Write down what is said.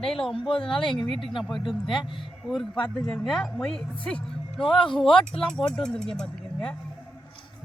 இடையில 9 நாள் எங்கள் வீட்டுக்கு நான் போயிட்டு வந்துட்டேன். ஊருக்கு பார்த்துக்கோங்க. மொய் சி நோ ஓட்டுலாம் போட்டு வந்திருக்கேன் பார்த்துக்கோங்க.